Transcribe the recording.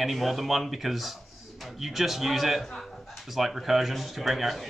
Any more than one because you just use it as like recursion to bring your.